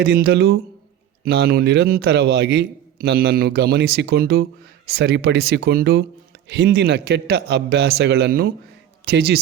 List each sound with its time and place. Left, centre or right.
0.0 s a man's voice: right